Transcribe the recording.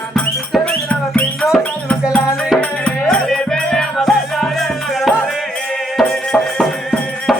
నా బిడ్డ పిల్లో మొగలాలి.